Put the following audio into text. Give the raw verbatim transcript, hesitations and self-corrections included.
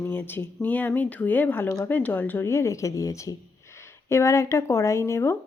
নিয়েছি, নিয়ে আমি ধুয়ে ভালোভাবে জল ঝরিয়ে রেখে দিয়েছি। এবার একটা কড়াই নেব।